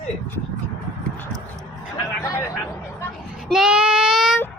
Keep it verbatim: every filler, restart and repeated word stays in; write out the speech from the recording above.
หนึ่ง